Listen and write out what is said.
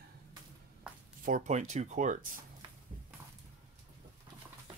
4.2 quarts.